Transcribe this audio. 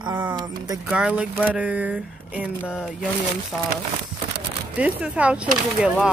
The garlic butter and the yum yum sauce. This is how children get lost.